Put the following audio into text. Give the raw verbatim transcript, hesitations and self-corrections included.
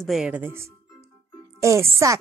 Verdes. Exacto.